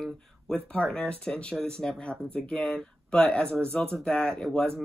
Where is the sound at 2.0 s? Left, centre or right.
Left.